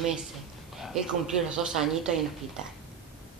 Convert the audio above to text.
Meses. Él cumplió los 2 añitos ahí en el hospital.